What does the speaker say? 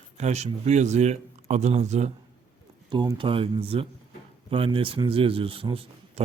Kardeşim bu yazıyı adınızı, doğum tarihinizi ve anne isminizi yazıyorsunuz.